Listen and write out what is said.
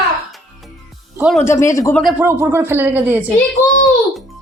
গোল ওটা মেয়ে গোপালকে পুরো উপর করে ফেলে রেখে দিয়েছে। পিকু।